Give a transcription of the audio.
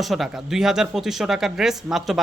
টাকা, 2000-2500 টাকার ড্রেস মাত্র।